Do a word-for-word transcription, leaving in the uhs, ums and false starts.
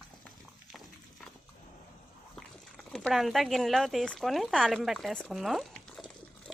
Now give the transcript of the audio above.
ఇప్పుడు అంతా గిన్నెలో తీసుకొని తాలింపు పెట్టేసుకుందాం.